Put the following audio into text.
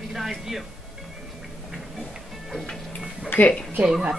Okay. Okay, you have.